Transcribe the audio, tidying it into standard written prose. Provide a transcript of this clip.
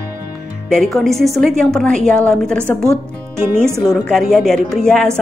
Dari kondisi sulit yang pernah ia alami tersebut, kini seluruh karya dari pria asal